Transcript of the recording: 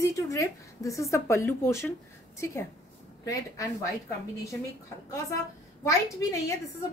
Easy to drape. This is the pallu portion, ठीक है। Red and white combination में एक हल्का सा, वाइट भी नहीं है, this is.